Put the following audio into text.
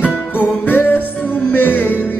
Começo, meio.